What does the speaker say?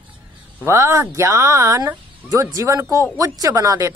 वह ज्ञान जो जीवन को उच्च बना देता।